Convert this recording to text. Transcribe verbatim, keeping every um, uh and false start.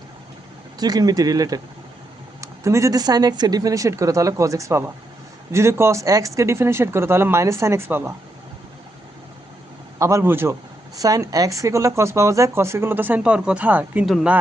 ত্রিকোণমিতি রিলেটেড। তুমি যদি সাইন এক্সকে ডিফারেন্সিয়েট করো, তাহলে কজ এক্স পাবা। যদি কস এক্সকে ডিফারেন্সিয়েট করো, তাহলে minus sine x পাবা। আবার বুঝো, সাইন এক্সকে করলে কস পাওয়া যায়, কসকে করলে তো সাইন পাওয়ার কথা, কিন্তু না।